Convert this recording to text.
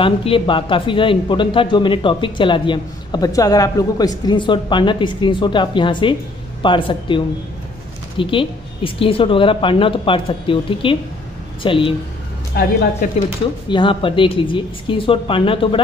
के लिए काफ़ी ज़्यादा इंपॉर्टेंट था जो मैंने टॉपिक चला दिया। अब बच्चों अगर आप लोगों को स्क्रीनशॉट पाड़ना तो स्क्रीनशॉट आप यहाँ से पाड़ सकते हो, ठीक है। स्क्रीनशॉट वगैरह पाड़ना तो पाड़ सकते हो, ठीक है। चलिए आगे बात करते हैं बच्चों, यहाँ पर देख लीजिए स्क्रीनशॉट पाड़ना तो बड़ा।